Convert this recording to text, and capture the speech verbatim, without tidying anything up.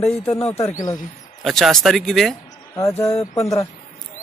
इथं नऊ तारखेला होती. अच्छा, आज तारीख किती आहे? आज आहे पंधरा.